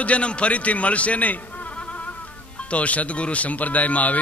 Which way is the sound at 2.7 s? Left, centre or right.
Left.